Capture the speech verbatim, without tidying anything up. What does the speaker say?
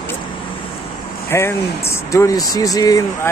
And during the season,